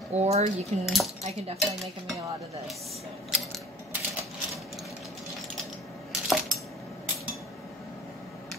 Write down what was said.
Or I can definitely make a meal out of this.